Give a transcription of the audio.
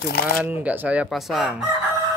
Cuman nggak saya pasang.